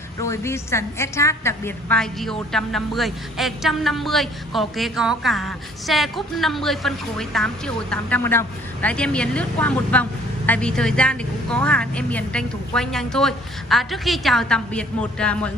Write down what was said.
Rồi Vision SH đặc biệt Vario 150, S150 có kế có cả xe cúp 50 phân khối 8.800.000 đồng. Đấy thì em Hiền lướt qua một vòng, tại vì thời gian thì cũng có hạn, em Hiền tranh thủ quay nhanh thôi. Trước khi chào tạm biệt mọi.